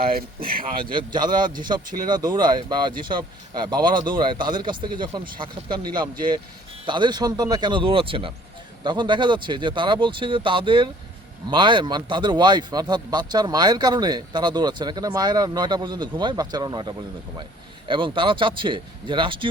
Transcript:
যারা যেসব ছেলেরা দৌড়ায় বা যেসব বাবারা দৌড়ায় তাদের কাছ থেকে যখন সাক্ষাৎকার নিলাম যে তাদের সন্তানরা কেন দৌড়াচ্ছে না, তখন দেখা যাচ্ছে যে তারা বলছে যে তাদের মায়ের, মানে তাদের ওয়াইফ অর্থাৎ বাচ্চার মায়ের কারণে তারা দৌড়াচ্ছে না। কেন মায়েরা 9টা পর্যন্ত ঘুমায়, বাচ্চারাও 9টা পর্যন্ত ঘুমায়, এবং তারা চাচ্ছে যে রাষ্ট্রীয়।